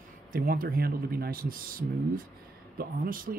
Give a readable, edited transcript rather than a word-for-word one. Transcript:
They want their handle to be nice and smooth, but honestly,